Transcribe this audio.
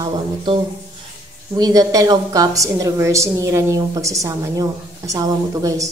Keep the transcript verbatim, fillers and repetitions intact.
Mo to. With the Ten of Cups in reverse, sinira niya yung pagsasama nyo. Asawa mo to, guys.